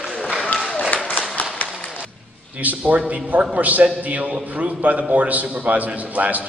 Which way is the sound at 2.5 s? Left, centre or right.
Right.